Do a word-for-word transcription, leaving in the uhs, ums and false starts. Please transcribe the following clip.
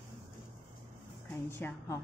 看一下哈。